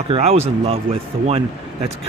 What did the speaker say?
I was in love with, the one that's